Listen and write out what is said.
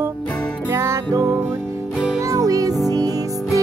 Não existe.